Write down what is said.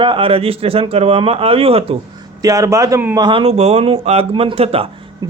આ રજીસ્ટ્રેશન કરવામાં આવ્યું હતું. ત્યારબાદ મહાનુભાવોનું આગમન થતાં.